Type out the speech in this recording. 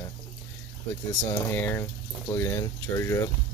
Click this on here, plug it in, charge it up.